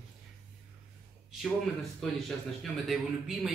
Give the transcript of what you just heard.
С чего мы с Тони сейчас начнем? Это его любимая.